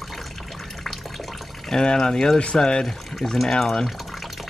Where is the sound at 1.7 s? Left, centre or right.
Left.